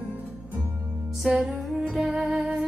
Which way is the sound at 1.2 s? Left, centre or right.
Centre.